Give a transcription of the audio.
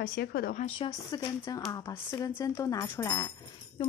小斜口的话需要4根针啊，把4根针都拿出来，用。